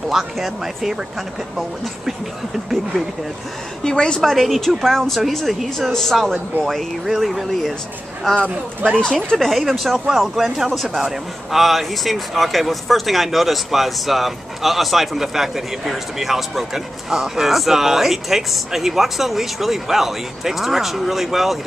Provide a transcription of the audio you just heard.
Blockhead, my favorite kind of pit bull with a big head, big, big head. He weighs about 82 pounds, so he's a solid boy. He really, really is. But he seems to behave himself well. Glenn, tell us about him. He seems, okay, well, the first thing I noticed was, aside from the fact that he appears to be housebroken, is he walks on a leash really well. He takes direction really well. He